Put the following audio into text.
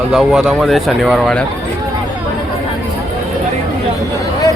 जाऊ आता मध्ये शनिवार वाड्यात.